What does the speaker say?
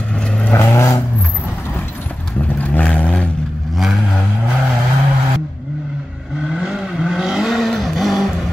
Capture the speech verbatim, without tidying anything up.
(no speech)